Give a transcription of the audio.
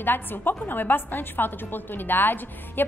Sim, um pouco não, é bastante falta de oportunidade. E é